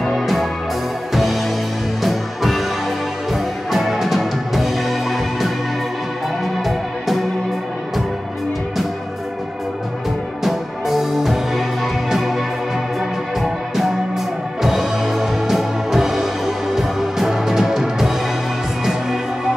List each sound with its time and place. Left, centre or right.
0.0 s music: centre
6.6 s music: centre
10.4 s music: centre
14.6 s music: centre